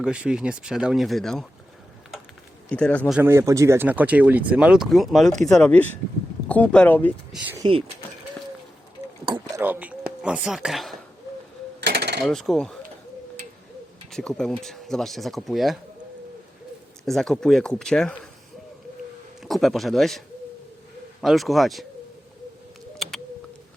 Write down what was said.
Gościu ich nie sprzedał, nie wydał. I teraz możemy je podziwiać na Kociej ulicy. Malutku, malutki, co robisz? Kupę robi. Hit. Kupę robi. Masakra. Maluszku. Czy kupę mu... Zobaczcie, zakopuję. Zakopuję kupcie. Kupę poszedłeś? Maluszku, chodź.